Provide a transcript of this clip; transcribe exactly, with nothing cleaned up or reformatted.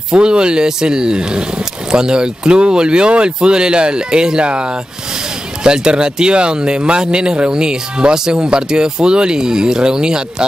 Fútbol es el... Cuando el club volvió, el fútbol era, es la, la alternativa donde más nenes reunís. Vos haces un partido de fútbol y reunís a, a